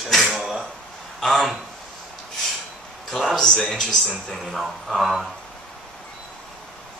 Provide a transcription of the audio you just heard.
And all that. Collabs is an interesting thing, you know.